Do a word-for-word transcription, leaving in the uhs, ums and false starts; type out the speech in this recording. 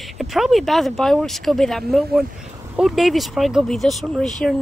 And probably Bath and Body Works gonna be that middle one. Old Navy's probably gonna be this one right here.